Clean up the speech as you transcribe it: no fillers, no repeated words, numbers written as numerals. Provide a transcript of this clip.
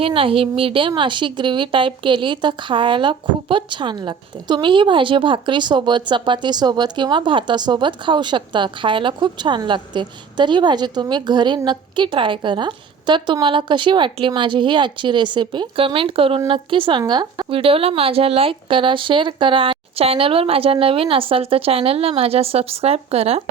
नाही, मीडियम अशी gravy type केली तर खायला खूपच छान लागते. तुम्ही ही भाजी भाकरीसोबत, चपातीसोबत किंवा भातासोबत खाऊ शकता, खायला खूप छान लागते. तर ही भाजी तुम्ही घरी नक्की ट्राय करा. तर तुम्हाला कशी वाटली माझी ही आजची रेसिपी कमेंट करून नक्की सांगा. व्हिडिओला माझ्या लाईक करा, शेअर करा. चॅनलवर माझ्या नवीन असाल तर चॅनलला माझ्या सबस्क्राईब करा.